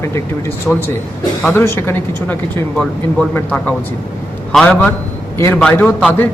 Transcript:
Activities চলছে, তাদেরও সেখানে কিছু না কিছু ইনভলভমেন্ট থাকা উচিত। হাওয়েভার, এর বাইরেও তাদের।